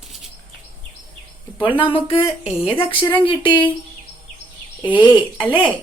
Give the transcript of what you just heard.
ഇപ്പോൾ നമുക്ക് ഏതക്ഷരം കിട്ടി? എ അല്ലേ?